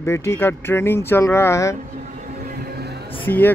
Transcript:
बेटी का ट्रेनिंग चल रहा है, सीए।